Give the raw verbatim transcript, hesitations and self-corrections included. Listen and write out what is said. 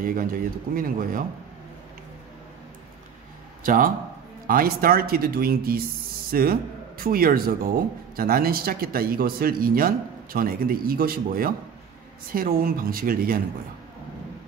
얘가 이제 얘도 꾸미는 거예요. 자, I started doing this two years ago. 자, 나는 시작했다 이것을 이 년 전에. 근데 이것이 뭐예요? 새로운 방식을 얘기하는 거예요.